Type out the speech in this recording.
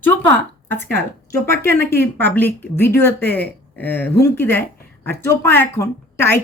চোপা আজকাল চোপাকে নাকি পাবলিক ভিডিওতে হুমকি দেয়, আর চোপা এখন টাইট।